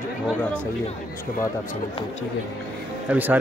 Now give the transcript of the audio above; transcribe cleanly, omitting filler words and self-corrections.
होगा, सही है। उसके बाद आपसे मिलते हैं, ठीक है। अभी सारे।